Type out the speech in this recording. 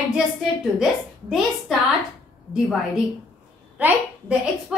Adjusted to this, they start dividing, right? The